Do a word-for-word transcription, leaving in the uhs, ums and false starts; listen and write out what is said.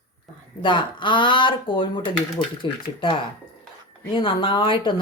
ഇതാ ആറ് കോഴിമുട്ട ഇതിലേക്ക് പൊട്ടിച്ചൊഴിച്ചിട്ടാ. ഇനി നന്നായിട്ടൊന്ന്.